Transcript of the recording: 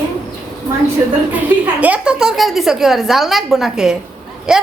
মাংস তরকারি। এত তরকারি দিছো কি? জাল লাগবো নাকে?